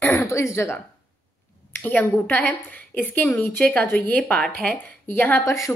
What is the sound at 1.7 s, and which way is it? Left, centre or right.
A woman's voice, left.